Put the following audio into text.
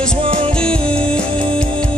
Won't do.